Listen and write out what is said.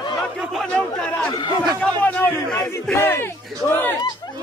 Não acabou não, caralho! Não acabou não! Mais em 3, 2,